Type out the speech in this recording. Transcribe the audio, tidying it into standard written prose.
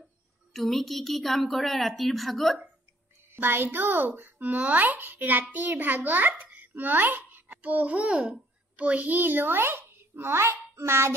তুমি কি কি কাম কৰা ৰাতিৰ ভাগত? বাইদেউ, মই ৰাতিৰ ভাগত মই পঢ়ো। পঢ়ি লৈ মই মা।